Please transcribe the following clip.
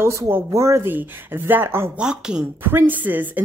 Those who are worthy, that are walking, princes and